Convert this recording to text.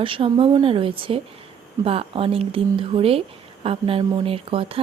সম্ভাবনা রয়েছে বা অনেক দিন ধরে আপনার মনের কথা।